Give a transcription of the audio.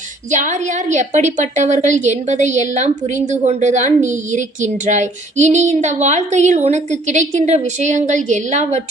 யார் யார் எப்படிப்பட்டவர்கள் என்பதை எல்லாம் புரிந்து கொண்டுதான் நீ இருக்கின்றாய். இனி இந்த வாழ்க்கையில் உனக்கு கிடைக்கின்ற விஷயங்கள் எல்லாவற்றையும்.